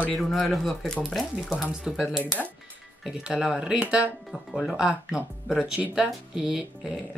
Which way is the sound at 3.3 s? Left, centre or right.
Centre.